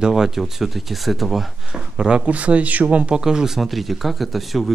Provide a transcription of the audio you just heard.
Давайте вот все-таки с этого ракурса еще вам покажу. Смотрите, как это все выглядит.